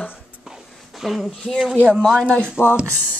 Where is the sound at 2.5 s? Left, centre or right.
Left.